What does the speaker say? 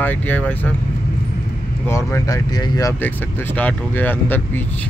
ITI भाई साहब, government ITI, ये आप देख सकते हो स्टार्ट हो गया। अंदर पीछे।